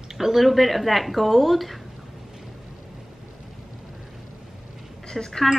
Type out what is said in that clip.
A little bit of that gold. This is kind